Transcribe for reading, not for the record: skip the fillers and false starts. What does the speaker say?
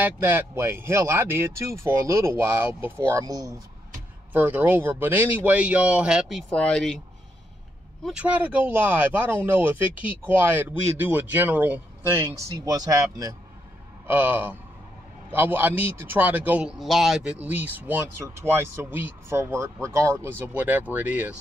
Back that way. Hell, I did too for a little while before I moved further over. But anyway, y'all, happy Friday. I'm gonna try to go live. I don't know if it keep quiet, we do a general thing, see what's happening. I need to try to go live at least once or twice a week for work, regardless of whatever it is.